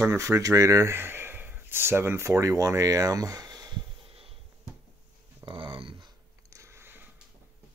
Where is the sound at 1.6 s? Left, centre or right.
Right.